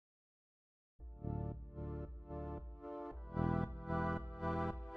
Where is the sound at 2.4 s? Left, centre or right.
Centre.